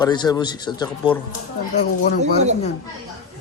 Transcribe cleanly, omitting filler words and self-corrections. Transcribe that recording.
Parisan mo 6 at saka 4. Saan tayo kukuha ng pares niyan?